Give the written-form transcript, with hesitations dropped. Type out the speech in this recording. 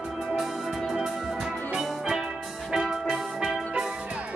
(no speech)